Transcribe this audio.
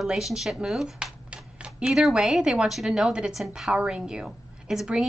Relationship move. Either way, they want you to know that it's empowering you. It's bringing